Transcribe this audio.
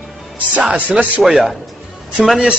Ssaɛa 2 swayeɛ, 8.